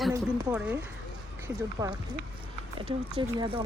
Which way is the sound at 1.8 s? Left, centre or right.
Centre.